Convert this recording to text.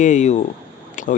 You.